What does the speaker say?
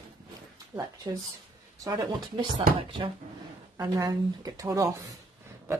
Lectures. So I don't want to miss that lecture and then get told off. But